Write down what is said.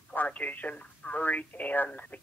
On occasion, Murray and